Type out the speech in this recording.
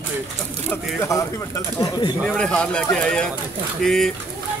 تے اینے بڑے ہار لے کے آئے آ کہ۔